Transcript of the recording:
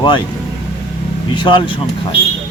সবাই বিশাল সংখ্যায়।